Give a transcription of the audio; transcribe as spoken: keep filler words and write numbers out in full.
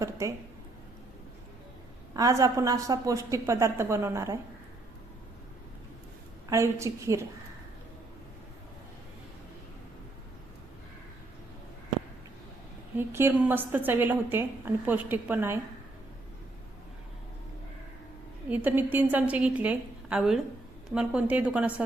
करते. आज आपण असा पौष्टिक पदार्थ बनवणार आहे, अळीवची खीर. ही खीर मस्त चवीला होते आणि पौष्टिक पण आहे. इथं मी तीन चमचे घेतले आवीळ. तुम्हाला कोणत्याही दुकानात.